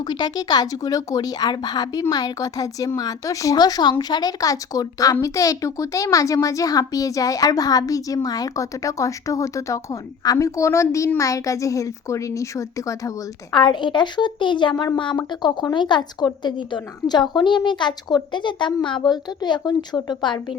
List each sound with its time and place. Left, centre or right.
0.0 s a woman's voice: left
13.5 s speech: left
15.3 s speech: left